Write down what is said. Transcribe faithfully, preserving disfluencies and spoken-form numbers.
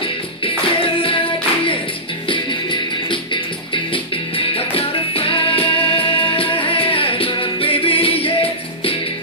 Feel like a net. I gotta find my baby yet.